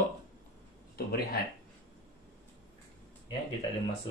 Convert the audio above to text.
Untuk berehat. Ya, dia tak ada masa.